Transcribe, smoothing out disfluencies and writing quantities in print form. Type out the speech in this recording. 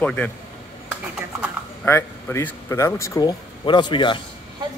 Plugged in. Okay, that's enough. All right, but that looks cool. What else we got?